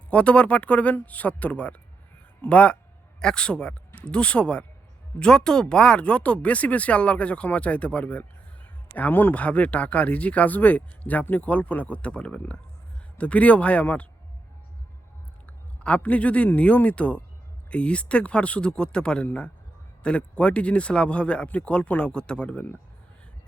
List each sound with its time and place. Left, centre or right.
0.1 s speech: centre
15.4 s a man's voice: centre